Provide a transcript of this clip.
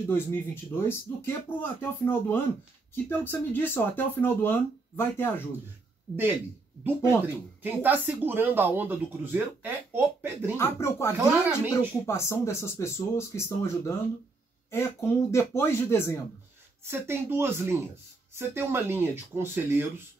De 2022 do que até o final do ano, que pelo que você me disse, ó, até o final do ano vai ter ajuda. Dele, do Ponto. Pedrinho. Quem está segurando a onda do Cruzeiro é o Pedrinho. A grande preocupação dessas pessoas que estão ajudando é com o depois de dezembro. Você tem duas linhas. Você tem uma linha de conselheiros.